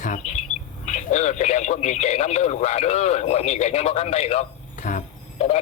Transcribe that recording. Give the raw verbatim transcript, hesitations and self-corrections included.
ครับ เออแสดงความดีใจน้ำเด้อลูกหลานเด้อวันนี้ก็ยังบ่ทันได้หรอก ครับ แต่ว่า